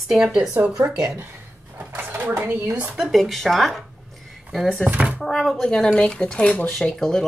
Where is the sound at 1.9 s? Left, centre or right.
Right.